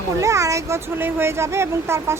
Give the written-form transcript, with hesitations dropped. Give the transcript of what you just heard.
করলে 2.5 গজ হলেই হয়ে যাবে। এবং তার পাশে।